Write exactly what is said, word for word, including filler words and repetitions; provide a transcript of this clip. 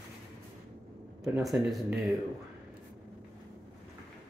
But nothing is new.